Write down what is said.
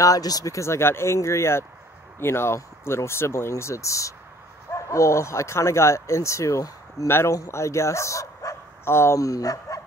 Not just because I got angry at, you know, little siblings. It's, well, I kind of got into metal, I guess.